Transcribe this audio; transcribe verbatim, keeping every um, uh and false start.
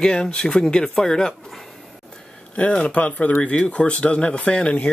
Again, see if we can get it fired up. And upon further review, of course, it doesn't have a fan in here.